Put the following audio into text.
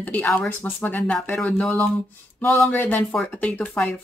3 hours, mas maganda. Pero no longer than 3 to 5.